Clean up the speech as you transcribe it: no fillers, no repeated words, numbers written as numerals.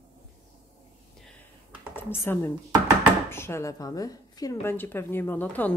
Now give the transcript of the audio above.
Tym samym przelewamy. Film będzie pewnie monotonny.